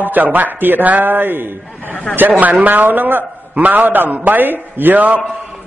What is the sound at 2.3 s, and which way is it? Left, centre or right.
A man's voice, right.